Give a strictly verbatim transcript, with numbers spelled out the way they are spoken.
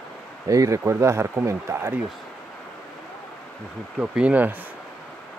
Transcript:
Ey, recuerda dejar comentarios, decir qué opinas.